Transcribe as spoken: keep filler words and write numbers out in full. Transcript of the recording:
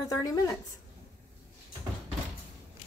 thirty minutes.